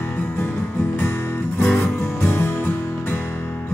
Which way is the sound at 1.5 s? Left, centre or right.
Centre.